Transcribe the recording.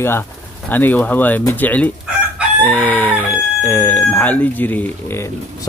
Ah aniga waxa waaye ma jecli. Maxaa la dhihi jiray?